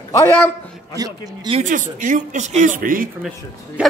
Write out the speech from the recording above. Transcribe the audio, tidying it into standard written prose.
I am. I'm not giving you permission. Excuse me. Permission. Get